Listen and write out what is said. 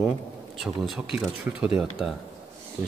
적은 석기가 출토되었다.